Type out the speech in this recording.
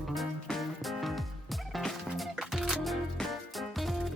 (no speech)